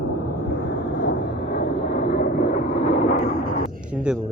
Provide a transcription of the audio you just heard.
긴데 노래.